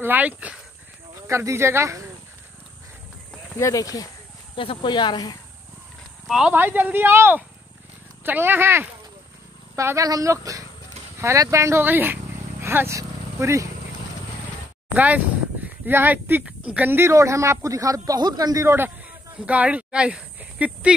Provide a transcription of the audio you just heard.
Like कर दीजिएगा। ये देखिए ये सब कोई आ रहे हैं। आओ भाई जल्दी आओ, चलना है पैदल। हम लोग हालत बैंड हो गई है आज पूरी। गाइस यहाँ इतनी गंदी रोड है, मैं आपको दिखा रहा हूँ, बहुत गंदी रोड है। गाड़ी गाइस कितनी।